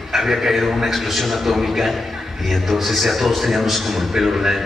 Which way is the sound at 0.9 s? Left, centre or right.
Centre.